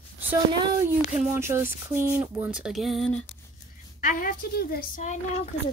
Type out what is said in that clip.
So now you can watch us clean once again. I have to do this side now because